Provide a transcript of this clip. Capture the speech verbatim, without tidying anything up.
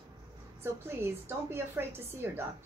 So please don't be afraid to see your doctor.